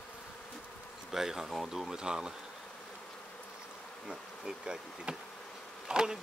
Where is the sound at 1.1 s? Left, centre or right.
Centre.